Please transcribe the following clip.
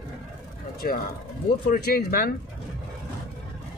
Acha, vote for a change, man.